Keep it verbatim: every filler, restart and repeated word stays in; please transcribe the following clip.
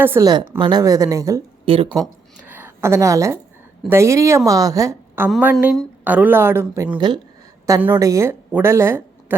சில மனவேதனைகள் இருக்கும். அதனால் தைரியமாக அம்மனின் அருளாடும் பெண்கள் தன்னுடைய உடலை.